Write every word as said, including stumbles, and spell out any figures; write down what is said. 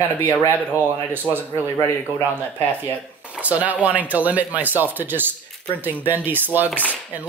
Kind of be a rabbit hole, and I just wasn't really ready to go down that path yet. So not wanting to limit myself to just printing bendy slugs and